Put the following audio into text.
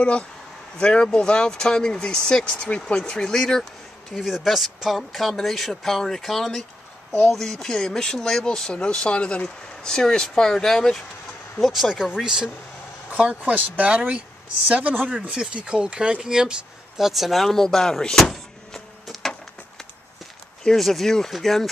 Variable valve timing V6, 3.3 liter, to give you the best combination of power and economy. All the EPA emission labels, so no sign of any serious prior damage. Looks like a recent CarQuest battery, 750 cold cranking amps. That's an animal battery. Here's a view again.